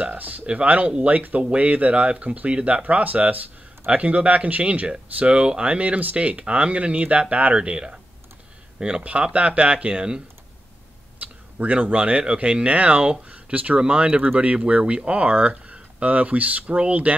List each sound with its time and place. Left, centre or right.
0.0 s speech: right
11.1 s speech: right